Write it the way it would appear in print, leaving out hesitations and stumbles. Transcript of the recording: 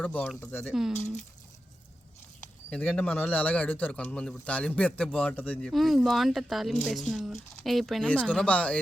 కూడా బాగుంటుంది అదే. ఎందుకంటే మన వాళ్ళు అలాగే అడుగుతారు కొంతమంది, ఇప్పుడు తాలింపు వేస్తే బాగుంటుంది అని చెప్పి. బాగుంటుంది తాలింపు వేసినా కూడా, వేయకపోయినా. వేసుకున్నా.